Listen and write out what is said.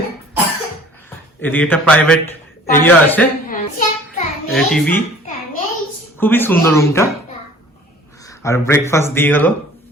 এদিকে একটা private area আছে, টিভি, খুবই সুন্দর রুমটা। আর ব্রেকফাস্ট দিয়ে গেল।